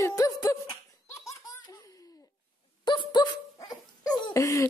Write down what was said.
Poof, poof. Poof, poof.